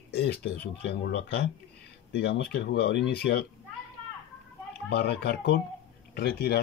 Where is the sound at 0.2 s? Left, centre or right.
Left.